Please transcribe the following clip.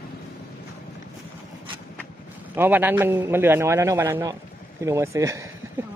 อ๋อวันนั้นมันเหลือน้อยแล้วเนาะวันนั้นเนาะที่หนูมาซื้อ